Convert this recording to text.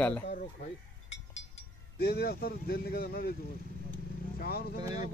گل ہے۔ دے دے اختر، دل نہیں کردا نہ دے توں۔ شام نوں۔